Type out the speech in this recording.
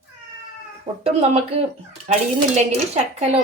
ഒട്ടും നമുക്ക് കഴിയുന്നില്ലെങ്കിൽ ശക്കലം.